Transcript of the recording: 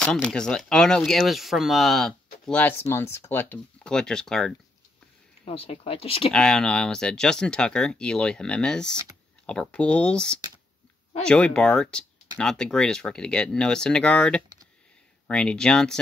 Something, because, like, oh no, it was from last month's collector's card. I don't say collector's card. I don't know, I almost said Justin Tucker, Eloy Jimenez, Albert Pujols, Joey Bart, not the greatest rookie to get, Noah Syndergaard, Randy Johnson.